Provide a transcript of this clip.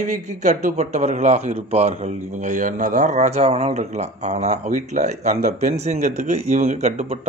மனைவிக்கு கட்டுப்பட்டவர்களாக இருப்பார்கள். இவங்க என்னதான் ராஜாவானாலும் இருக்கலாம், ஆனால் வீட்டில் அந்த பெண் சிங்கத்துக்கு இவங்க கட்டுப்பட்ட.